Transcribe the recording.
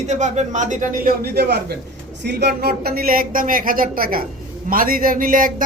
নিতে পারবেন, মাদিটা নিলেও নিতে পারবেন। সিলভার নটটা নিলে একদম 1000 টাকা, মাদিটা নিলে একদম।